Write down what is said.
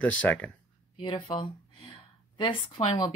II. Beautiful. This coin will be